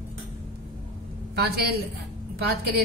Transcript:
5 के लिए।